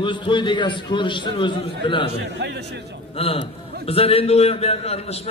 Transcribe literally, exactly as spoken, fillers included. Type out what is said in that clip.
O'z to'y degasi ko'rishsin, o'zimiz biladi. Ha, bizlar endi u yoq bu yoqqa aralashmay.